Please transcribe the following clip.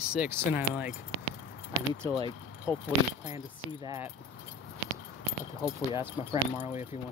6th, and I need to like hopefully plan to see that. I could hopefully ask my friend Marley if he wants.